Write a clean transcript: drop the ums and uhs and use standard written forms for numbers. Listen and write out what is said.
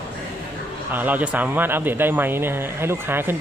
เราจะสามารถอัปเดตได้ไหมนะฮะให้ลูกค้าขึ้น